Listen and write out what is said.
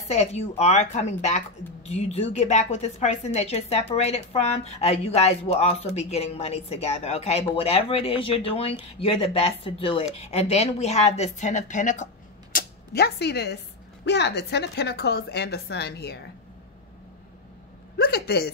Say if you are coming back, you do get back with this person that you're separated from, you guys will also be getting money together, okay? But whatever it is you're doing, you're the best to do it. And then we have this Ten of Pentacles. Y'all see this? We have the Ten of Pentacles and the Sun here. Look at this.